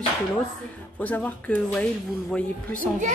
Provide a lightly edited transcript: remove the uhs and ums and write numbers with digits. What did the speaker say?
Que l'autre. Faut savoir que Wael, vous le voyez plus en